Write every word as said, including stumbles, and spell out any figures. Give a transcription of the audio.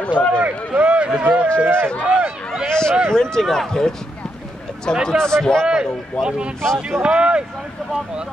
Turnover. McGill Chaser sprinting up pitch. Attempted swat by the Waterloo Seeker.